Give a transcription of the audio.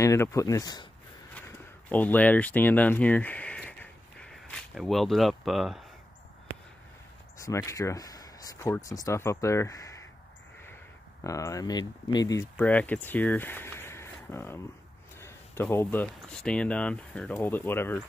I ended up putting this old ladder stand on here. I welded up some extra supports and stuff up there. I made these brackets here to hold the stand on, or to hold it whatever.